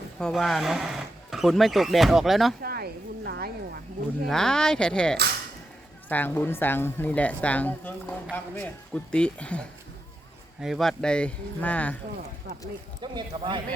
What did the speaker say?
เพราะว่าเนาะฝนไม่ตกแดดออกแล้วเนาะ ใช่บุญหลายอย่างวะ บุญหลายแท้ๆสร้างบุญสร้างนี่แหละสร้าง กุฏิ ให้วัดใดมา ก็ตัดเหล็ก